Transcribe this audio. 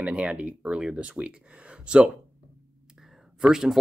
In handy earlier this week. So, first and